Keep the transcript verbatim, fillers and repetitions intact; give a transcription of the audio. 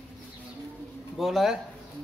बोला है।